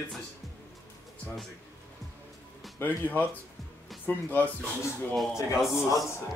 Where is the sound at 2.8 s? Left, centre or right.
Left.